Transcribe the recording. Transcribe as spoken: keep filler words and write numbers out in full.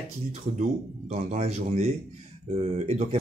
Litres d'eau dans, dans la journée. Euh, et donc